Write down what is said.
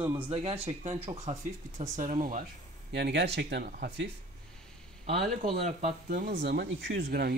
Baktığımızda gerçekten çok hafif bir tasarımı var. Yani gerçekten hafif. Ağırlık olarak baktığımız zaman 200 gram.